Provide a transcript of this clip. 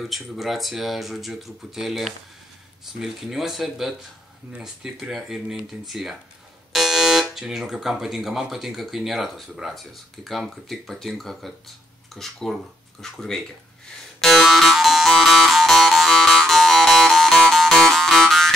Jaučiu vibraciją, žodžiu, truputėlį smilkiniuose, bet nestiprią ir neintensyvią. Čia nežinau, kaip kam patinka. Man patinka, kai nėra tos vibracijos. Kai kam kaip tik patinka, kad kažkur veikia.